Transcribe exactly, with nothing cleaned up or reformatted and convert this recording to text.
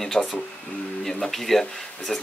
Czasu nie, na piwie ze.